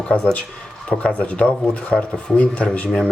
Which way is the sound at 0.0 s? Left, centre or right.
Left.